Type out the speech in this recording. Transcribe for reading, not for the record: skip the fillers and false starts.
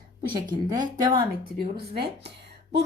Bu şekilde devam ettiriyoruz ve